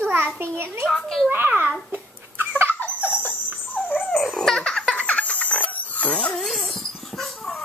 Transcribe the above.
Laughing, it makes me laugh.